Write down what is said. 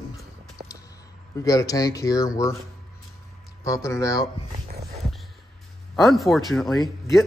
We've got a tank here and we're pumping it out. Unfortunately, get